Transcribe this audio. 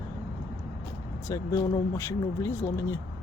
Це якби воно в машину влізло мені.